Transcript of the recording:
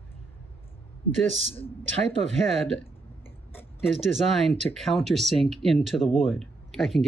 This type of head is designed to countersink into the wood. I can